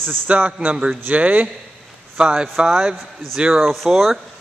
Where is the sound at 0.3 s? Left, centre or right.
Right.